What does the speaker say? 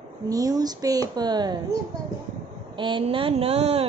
Newspaper. N. N.